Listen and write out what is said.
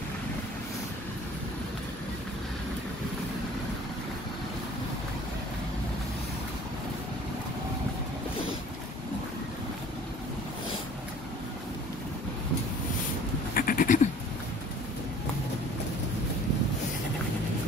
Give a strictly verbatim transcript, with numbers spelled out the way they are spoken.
(no speech)